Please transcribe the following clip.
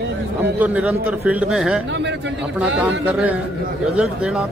हम तो निरंतर फील्ड में हैं, अपना काम कर रहे हैं, रिजल्ट देना।